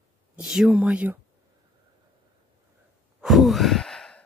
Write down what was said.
Ё-моё. Фух.